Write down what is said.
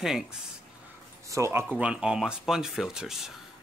Tanks so I could run all my sponge filters.